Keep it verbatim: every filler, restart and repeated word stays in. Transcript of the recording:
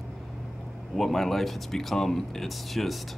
What my life has become, it's just.